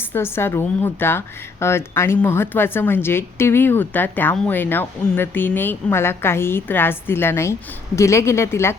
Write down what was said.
असा रूम होता आणि महत्त्वाचं म्हणजे TV होता. त्यामुळे ना उन्नतीने मला काहीही त्रास दिला नाही. गेल्या गेल्या तिला.